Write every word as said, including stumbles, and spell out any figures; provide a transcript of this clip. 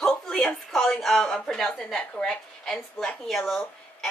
Hopefully I'm calling, um, I'm pronouncing that correct. And it's black and yellow.